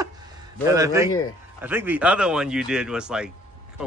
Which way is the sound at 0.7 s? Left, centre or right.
Centre.